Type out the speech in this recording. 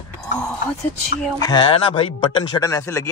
बहुत अच्छी है। है ना भाई, बटन शटन ऐसे लगे।